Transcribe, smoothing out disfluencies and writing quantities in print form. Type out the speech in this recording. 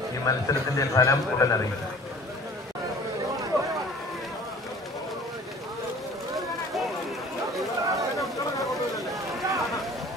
ഈ മത്സരത്തിന്റെ ഫലം ഉടൻ അറിയിക്കും.